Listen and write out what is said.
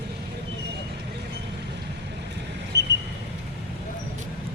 (no speech)